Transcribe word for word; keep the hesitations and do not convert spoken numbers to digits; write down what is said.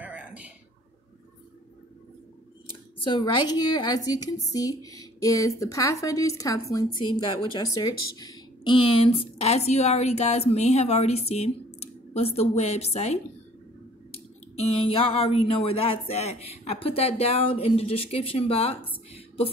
Around. So right here, as you can see, is the Pathfinders Counseling Team, that which I searched. And as you already guys may have already seen, was the website. And y'all already know where that's at. I put that down in the description box.